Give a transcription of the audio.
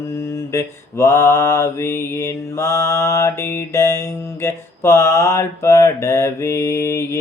வாவியின் மாடிடங்க பால்படவே.